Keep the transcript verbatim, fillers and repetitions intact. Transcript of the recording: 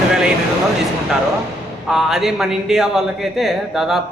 వేల ఎనిమిది వందలు తీసుకుంటారు. ఆ, అదే మన ఇండియా వాళ్ళకైతే దాదాపు.